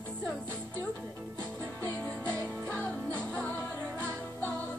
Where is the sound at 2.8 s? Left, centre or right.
Centre.